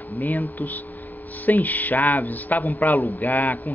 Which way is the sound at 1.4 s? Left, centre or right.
Left.